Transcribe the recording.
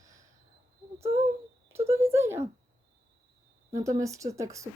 No to do widzenia. Natomiast czy tak.